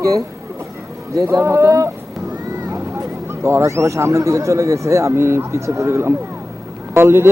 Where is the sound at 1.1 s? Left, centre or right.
Right.